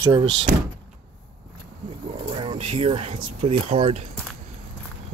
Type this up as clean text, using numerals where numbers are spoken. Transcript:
Service. Let me go around here. It's pretty hard.